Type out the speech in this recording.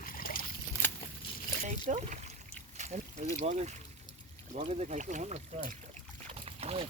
এই তো। ওই যে বগে বগে যে খাইছো হন।